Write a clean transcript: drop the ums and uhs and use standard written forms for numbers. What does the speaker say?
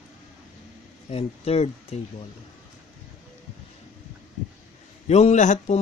And third table. Yung lahat po.